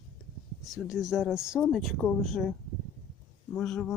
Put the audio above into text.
Сюди зараз сонечко вже, може,